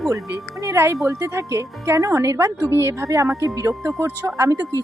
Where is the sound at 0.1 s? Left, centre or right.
Right.